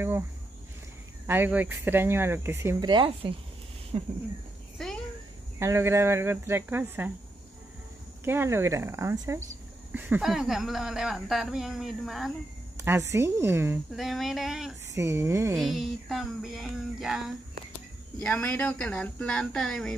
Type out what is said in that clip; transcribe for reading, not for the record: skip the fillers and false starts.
Algo extraño a lo que siempre hace. Sí. ¿Ha logrado algo otra cosa? ¿Qué ha logrado? Vamos a ver. Por ejemplo, levantar bien mi mano. ¿Ah, sí? Sí, miren. Sí. Y también ya miro que la planta de mi